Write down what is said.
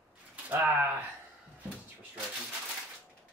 Ah, this is frustration.